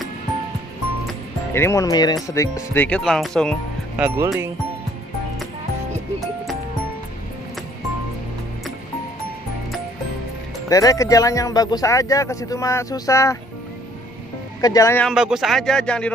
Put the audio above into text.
Ini mau miring sedikit langsung ngeguling. Dede ke jalan yang bagus aja, ke situ mah susah. Ke jalan yang bagus aja, jangan di